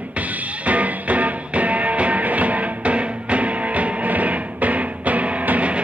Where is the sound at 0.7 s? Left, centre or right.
Right.